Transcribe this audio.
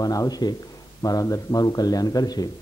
આવશે, મારું કલ્યાણ કરશે.